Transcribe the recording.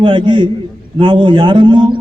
ನಾವು ಯಾರನ್ನೂ.